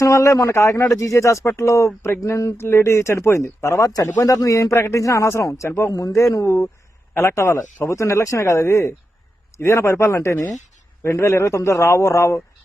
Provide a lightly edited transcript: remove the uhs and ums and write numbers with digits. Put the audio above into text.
వల్లే మన కాకినాడ జీజీహెచ్ హాస్పిటల్లో ప్రెగ్నెంట్ లేడీ చనిపోయింది. తర్వాత చనిపోయిన తర్వాత నువ్వు ఏం ప్రకటించినా అనవసరం. చనిపోక ముందే నువ్వు ఎలక్ట్ అవ్వాలి. ప్రభుత్వం నిర్లక్ష్యమే కదా అది. ఇదేనా పరిపాలన అంటేని? 2029 రావో రావో.